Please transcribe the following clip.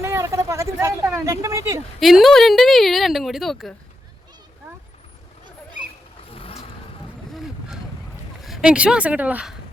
ഇന്നും രണ്ട് വീട് രണ്ടും കൂടി തോക്ക്. എനിക്ക് ശ്വാസം കിട്ടുള്ള.